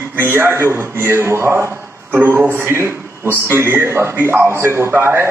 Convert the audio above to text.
क्रिया जो होती है वह क्लोरोफिल उसके लिए अति आवश्यक होता है।